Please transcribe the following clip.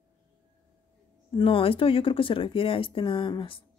No, esto yo creo que se refiere a este nada más.